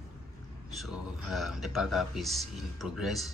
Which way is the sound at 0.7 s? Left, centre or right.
Centre.